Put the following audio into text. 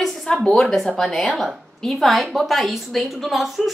Esse sabor dessa panela e vai botar isso dentro do nosso